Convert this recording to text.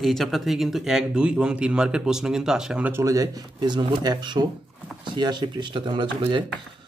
এই চ্যাপ্টার থেকে কিন্তু 1, 2 এবং 3 মার্কের প্রশ্ন কিন্তু আসে। আমরা চলে যাই পেজ নম্বর 186 পৃষ্ঠাতে আমরা চলে যাই।